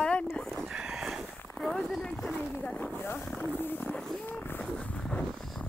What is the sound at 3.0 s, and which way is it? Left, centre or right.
Speech, left.